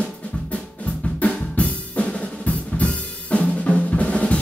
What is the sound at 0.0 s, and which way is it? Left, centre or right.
Drum, left.